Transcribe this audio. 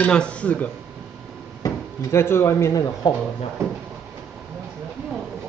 那四个，你在最外面那个 home 有没有？